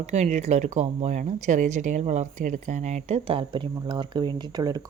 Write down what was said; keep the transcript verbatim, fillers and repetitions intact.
അവർക്ക് വേണ്ടിയിട്ടുള്ളൊരു കോംബോയാണ്. ചെറിയ ചെടികൾ വളർത്തിയെടുക്കാനായിട്ട് താല്പര്യമുള്ളവർക്ക് വേണ്ടിയിട്ടുള്ളൊരു.